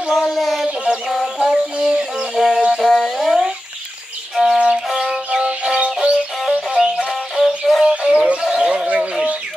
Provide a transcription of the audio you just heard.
বলে স্বপ্ন ফাঁকি দিয়েছে।